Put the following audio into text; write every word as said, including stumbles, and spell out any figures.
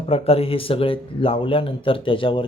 प्रकारे हे सगळे लावल्यानंतर त्याच्यावर.